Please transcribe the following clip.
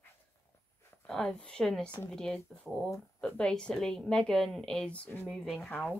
I've shown this in videos before, but basically Megan is moving house.